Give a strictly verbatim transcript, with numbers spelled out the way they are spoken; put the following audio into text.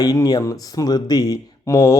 ദൈന്യം, സ്മൃതി, മോ.